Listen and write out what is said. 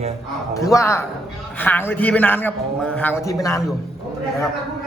ถือว่าห่างเวทีไปนานครับห่างเวทีไปนานอยู่นะครับ